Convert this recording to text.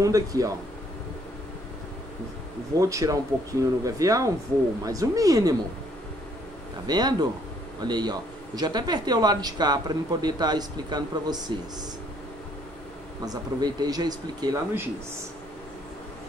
Aqui, ó. Vou tirar um pouquinho no gavião? Vou, mas o mínimo. Tá vendo? Olha aí, ó. Eu já até apertei o lado de cá para não poder estar explicando para vocês. Mas aproveitei e já expliquei lá no giz.